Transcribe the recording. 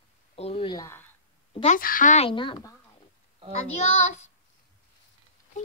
Hola. That's hi, not bye. Oh. Adios.